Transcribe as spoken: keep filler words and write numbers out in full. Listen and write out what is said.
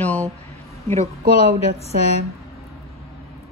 Rok kolaudace.